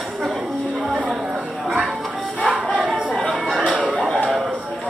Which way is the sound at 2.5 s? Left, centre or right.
Right.